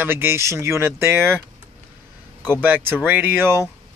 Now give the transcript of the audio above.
Navigation unit there. Go back to radio.